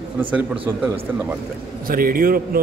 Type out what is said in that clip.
ಅದನ್ನು ಸರಿಪಡಿಸುವಂಥ ವ್ಯವಸ್ಥೆಯನ್ನು ಮಾಡ್ತೇನೆ. ಸರ್, ಯಡಿಯೂರಪ್ಪನವರು.